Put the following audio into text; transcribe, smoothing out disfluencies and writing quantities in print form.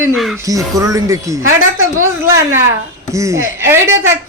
জিনিস। কি করলিং রে কি? এটা তো বুঝলা না। কি? এইটা।